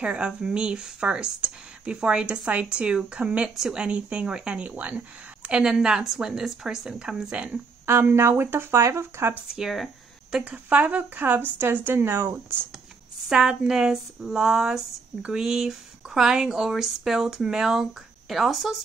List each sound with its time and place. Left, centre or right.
0.0 s speech: centre
7.8 s speech: right
9.6 s speech: centre
10.4 s speech: right
13.3 s speech: centre